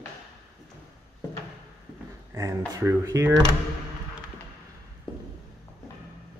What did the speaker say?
And through here.